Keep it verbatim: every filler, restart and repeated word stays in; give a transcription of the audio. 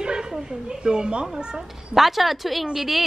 دو ماه اصلا. بچه تو انگلیس.